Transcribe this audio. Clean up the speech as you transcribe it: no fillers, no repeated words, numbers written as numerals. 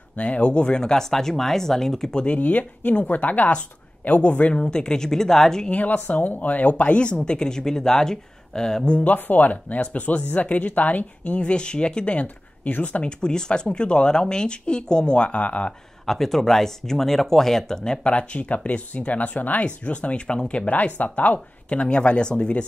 Né? É o governo gastar demais, além do que poderia, e não cortar gasto. É o governo não ter credibilidade em relação, é o país não ter credibilidade mundo afora, né? As pessoas desacreditarem em investir aqui dentro. E justamente por isso faz com que o dólar aumente e como a Petrobras, de maneira correta, né, pratica preços internacionais, justamente para não quebrar a estatal, que na minha avaliação deveria ser